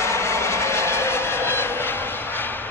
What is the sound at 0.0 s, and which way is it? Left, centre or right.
Train, left.